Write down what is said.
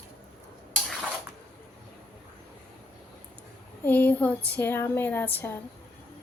এই হচ্ছে আমের আচার।